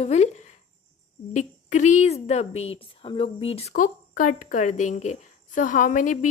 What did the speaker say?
Will decrease the beads, हम लोग beads को कट कर देंगे। So how many